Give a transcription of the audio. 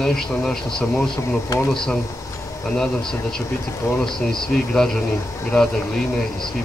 Nešto na što sam osobno ponosan, a nadam se da će biti ponosni i svi građani grada Gline i svi.